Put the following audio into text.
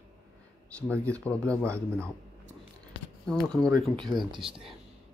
سما لقيت problème واحد منهم. دوك نوريكم كيفاه نتيستيه.